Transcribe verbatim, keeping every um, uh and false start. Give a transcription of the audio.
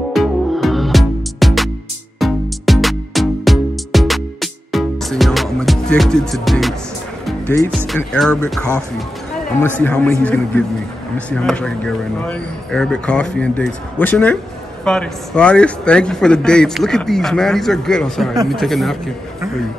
Listen, y'all, I'm addicted to dates. Dates and Arabic coffee. I'm gonna see how many he's gonna give me. I'm gonna see how much I can get right now. Arabic coffee and dates. What's your name? Faris. Faris, thank you for the dates. Look at these, man. These are good. I'm sorry. Let me take a napkin for you.